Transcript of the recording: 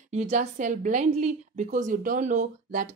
You just sell blindly because you don't know that.